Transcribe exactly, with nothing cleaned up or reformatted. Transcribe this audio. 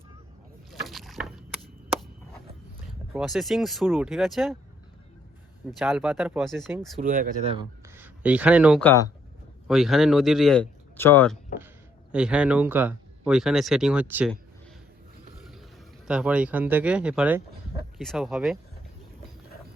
Processing শুরু, ঠিক আছে, জাল পাতার প্রসেসিং শুরু হয়ে গেছে। দেখো এইখানে নৌকা, ওইখানে নদীর ইয়ে চর, এইখানে নৌকা, ওইখানে সেটিং হচ্ছে। তারপরে এইখান থেকে এপারে কী সব হবে।